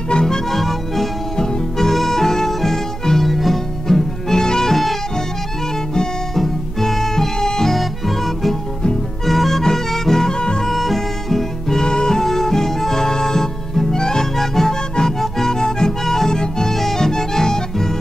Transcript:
(no speech)